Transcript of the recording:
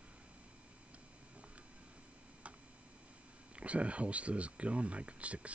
So that holster's gone. I can stick.